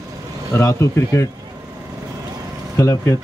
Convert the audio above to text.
Ratu cricket club के।